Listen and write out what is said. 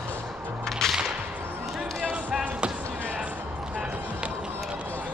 You shouldn't be able to pass this teammate after pass.